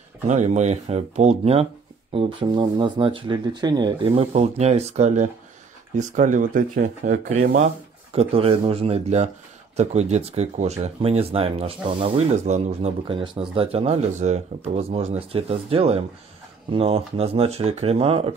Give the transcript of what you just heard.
Ну и мы полдня, в общем, нам назначили лечение, и мы полдня искали вот эти крема, которые нужны для такой детской кожи. Мы не знаем, на что она вылезла. Нужно бы, конечно, сдать анализы. По возможности это сделаем. Но назначили крема.